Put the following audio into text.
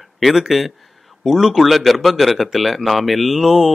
எதுக்கு? உள்ளுக்குள்ள கர்ப்ப கிரகத்துல நாம் எல்லோரும்.